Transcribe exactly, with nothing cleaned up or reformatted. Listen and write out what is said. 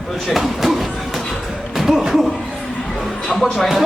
그렇지. 잔버치 많이.